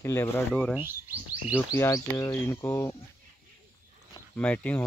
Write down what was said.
Labrador है जो कि आज इनको मैटिंग।